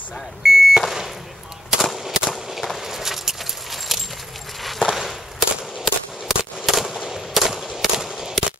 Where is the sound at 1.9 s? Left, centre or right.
Centre.